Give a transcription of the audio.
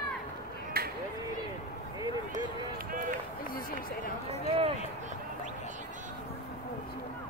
Good, Aiden. Aiden, good hands, buddy. He's just gonna stay down.